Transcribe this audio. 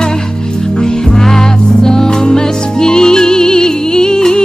I have so much peace.